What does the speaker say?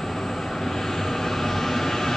(no speech)